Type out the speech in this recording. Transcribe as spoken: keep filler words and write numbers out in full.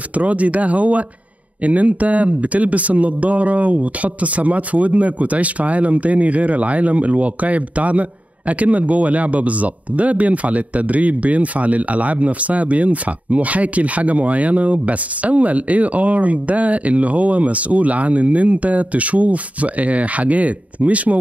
الافتراضي ده هو ان انت بتلبس النضارة وتحط السماعات في ودنك وتعيش في عالم تاني غير العالم الواقعي بتاعنا، اكنك جوه لعبه بالظبط. ده بينفع للتدريب، بينفع للألعاب نفسها، بينفع محاكي لحاجة معينة بس. اما ال AR ده اللي هو مسؤول عن ان انت تشوف حاجات مش موجودة.